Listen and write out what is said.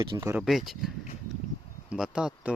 Чотенько робить. Батат.